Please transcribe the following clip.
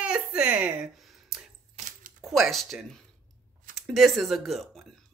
Listen. Question. This is a good one.